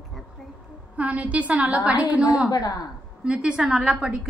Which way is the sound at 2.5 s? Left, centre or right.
Left.